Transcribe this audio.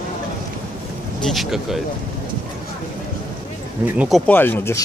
Дичь какая-то. Ну, купальня.